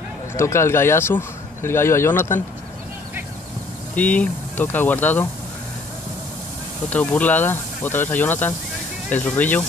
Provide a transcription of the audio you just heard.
Toca el gallazo, el gallo a Jonathan. Y toca Guardado. Otra burlada, otra vez a Jonathan. El zorrillo.